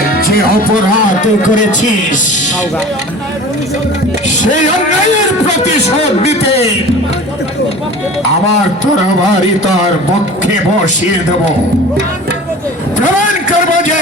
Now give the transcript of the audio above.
যে অপরাধ করেছিস সেই অন্যায়ের প্রতিশোধ নিতে আমার তরবারি তার বক্ষে বসিয়ে দেব। প্রমাণ করবো যে।